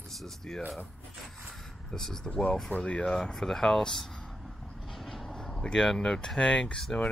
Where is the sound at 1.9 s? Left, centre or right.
Centre.